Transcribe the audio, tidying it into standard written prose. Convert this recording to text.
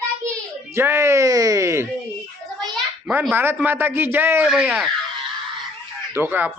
जय. म्हण, भारत माता की जय. भैया, दोघं.